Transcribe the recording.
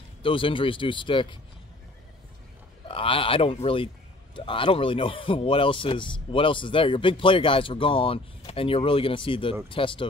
Those injuries do stick. I don't really know what else is there. Your big player guys are gone, and you're really going to see the test.